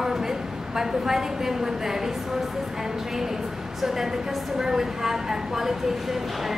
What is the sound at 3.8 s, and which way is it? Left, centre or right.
A woman's voice, centre.